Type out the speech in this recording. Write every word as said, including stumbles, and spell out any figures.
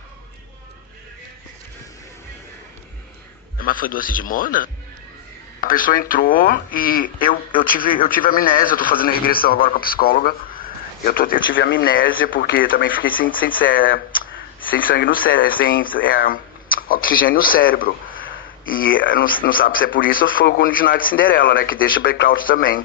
Mas foi doce de mona? A pessoa entrou e eu, eu, tive, eu tive amnésia, eu tô fazendo regressão agora com a psicóloga. Eu, tô, eu tive amnésia porque também fiquei sem, sem, sem sangue no cérebro, sem é, oxigênio no cérebro. E não, não sabe se é por isso ou foi o conto de Night Cinderela, né? Que deixa blackout também.